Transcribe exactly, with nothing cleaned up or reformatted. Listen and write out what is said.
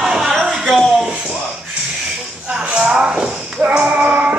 There we go.